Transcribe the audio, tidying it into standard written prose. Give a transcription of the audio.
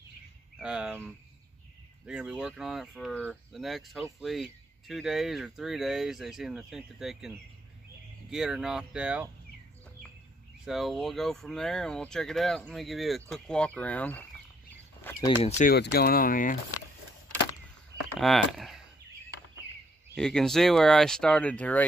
They're going to be working on it for the next, hopefully, 2 days or 3 days. They seem to think that they can get her knocked out. So we'll go from there and we'll check it out. Let me give you a quick walk around so you can see what's going on here. Alright. You can see where I started to